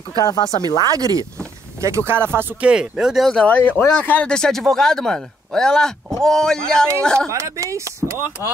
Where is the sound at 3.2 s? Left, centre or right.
Centre.